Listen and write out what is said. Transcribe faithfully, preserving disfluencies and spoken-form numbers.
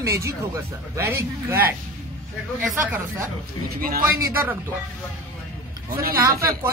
Magic होगा sir. Very good. ऐसा करो सर, कुछ भी ना। कॉइन इधर रख दो सर। यहाँ पे।